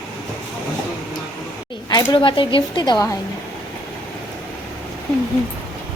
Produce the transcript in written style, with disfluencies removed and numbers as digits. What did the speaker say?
আইবুড়ো ভাতের গিফটই দেওয়া হয়নি।